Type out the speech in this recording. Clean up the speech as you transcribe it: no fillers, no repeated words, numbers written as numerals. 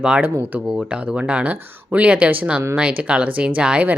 ഒരുപാട് മൂത്ത് പോകും കേട്ടോ. അതുകൊണ്ടാണ് ഉള്ളി അത്യാവശ്യം നന്നായിട്ട് കളർ ചേഞ്ച് ആയി.